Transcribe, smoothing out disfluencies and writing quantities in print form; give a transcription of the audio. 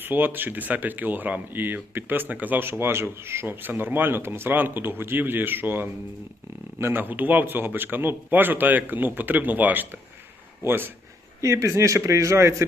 665 кг. І підписник казав, що важив, що все нормально, там зранку до годівлі, що не нагодував цього бичка. Ну, важив так, як, ну, потрібно важити. Ось. І пізніше приїжджає цей